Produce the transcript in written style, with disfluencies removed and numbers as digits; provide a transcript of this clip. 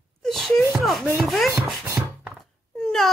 The shoe's not moving. No.